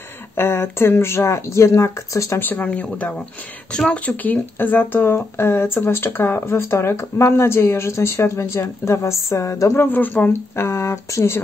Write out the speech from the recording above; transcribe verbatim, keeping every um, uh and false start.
e, tym, że jednak coś tam się Wam nie udało. Trzymam kciuki za to, e, co Was czeka we wtorek. Mam nadzieję, że ten świat będzie dla Was dobrą wróżbą, e, przyniesie